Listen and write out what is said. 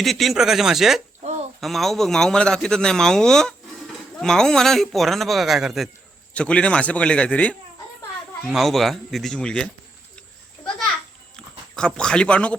किती तीन प्रकारचे मासे आहेत? हो. हा माऊ बघ, माऊ मला दाखवतच नाही. माऊ, माऊ मला ही पोरांना बघा काय करतायत. चकुलीने मासे पकडले काहीतरी. माऊ बघा, दीदीची मुलगी आहे. बघा. खाली पाडू नको.